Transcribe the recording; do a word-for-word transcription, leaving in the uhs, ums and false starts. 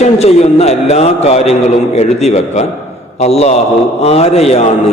ചെയ്യുന്ന എല്ലാ കാര്യങ്ങളും എഴുതി വെക്കാൻ അള്ളാഹു ആരെയാണ്?